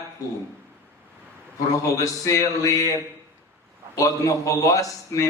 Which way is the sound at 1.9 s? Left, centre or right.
Left.